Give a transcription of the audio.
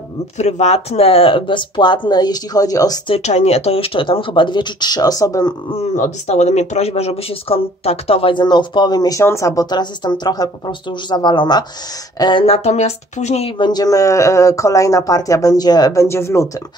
Prywatne, bezpłatne. Jeśli chodzi o styczeń, to jeszcze tam chyba 2 czy 3 osoby dostały ode mnie prośbę, żeby się skontaktować ze mną w połowie miesiąca, bo teraz jestem trochę po prostu już zawalona. Natomiast później będziemy, kolejna partia będzie w lutym.